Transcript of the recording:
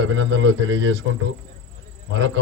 అభినందనలు తెలియజేసుకుంటూ మరొక.